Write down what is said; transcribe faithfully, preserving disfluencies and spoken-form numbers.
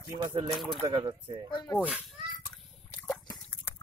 কি মাছের লেঙ্গুর দেখা যাচ্ছে? কই?